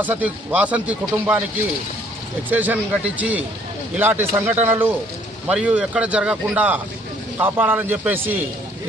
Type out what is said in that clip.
వాసంతి కుటుంబానికి ఎక్సేషన్ కట్టించి ఇలాంటి సంఘటనలు మరియు ఎక్కడ జరగకుండా కాపాడాలని చెప్పేసి.